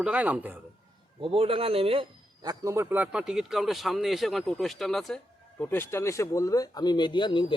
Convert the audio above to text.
গোবরডাঙ্গায় নামতে হবে। গোবরডাঙ্গা নেমে 1 নম্বর platform ticket counter সামনে এসে ওখানে টোটো স্ট্যান্ড আছে, টোটো স্ট্যান্ড এসে বলবে আমি মেদিয়া নিউ।